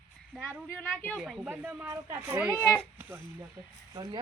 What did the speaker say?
દારૂડિયો ના કયો ભાઈબંધ મારો કાકા. એ, એ, તો ના કર, તો.